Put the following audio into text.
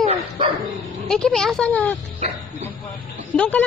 Eh, may asa na. Doon ka lang.